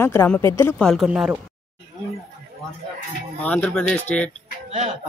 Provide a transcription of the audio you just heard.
గ్రామ పెద్దలు పాల్గొన్నారు. ఆంధ్రప్రదేశ్ స్టేట్.